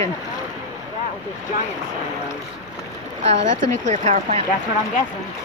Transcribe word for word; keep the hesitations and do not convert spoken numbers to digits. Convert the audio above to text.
That with those giant silos. Uh, that's a nuclear power plant. That's what I'm guessing.